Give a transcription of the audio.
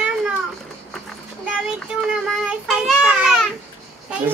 Mano. David una mano e fai.